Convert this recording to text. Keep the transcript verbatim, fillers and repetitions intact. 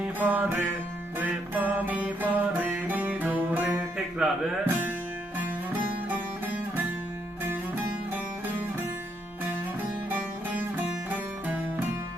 Fa, re, re, fa, mi, fa, re, mi, do, re. Tekrarı.